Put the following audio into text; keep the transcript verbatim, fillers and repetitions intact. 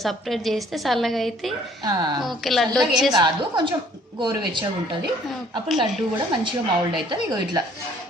Separate చేస్తే చల్లగా అయితే ఆ, ఓకే, లడ్డు చల్లగా ఏం కాదు, కొంచెం గోరువెచ్చగా ఉంటుంది. అప్పుడు లడ్డు కూడా మంచిగా మౌల్డ్ అవుతుంది. ఇగో ఇట్లా.